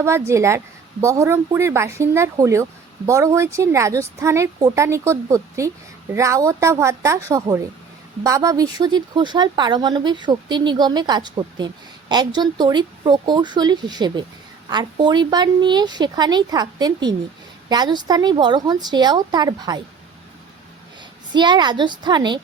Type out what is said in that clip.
জেলার বহরমপুরের বাসিন্দা হলেও বড় হয়েছেন রাজস্থানের কোটা নিকটবর্তী রাওয়াতভাটা শহরে। বাবা বিশ্বজিৎ ঘোষাল পারমাণবিক শক্তি নিগমে কাজ করতেন একজন তড়িৎ প্রকৌশলী হিসেবে, আর পরিবার নিয়ে সেখানেই থাকতেন তিনি। রাজস্থানেই বড় হন শ্রেয়া ও তার ভাই। শ্রেয়া রাজস্থানে।